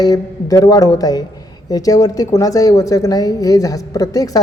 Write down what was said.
दरवाढ होत आहे. याच्यावरती कुणाचाही वचक नाही. हे प्रत्येक.